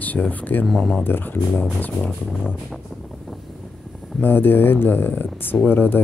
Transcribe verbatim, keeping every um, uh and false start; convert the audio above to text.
شاف كاين مناظر خلابة تبارك الله. ما هادي غير التصوير هذا.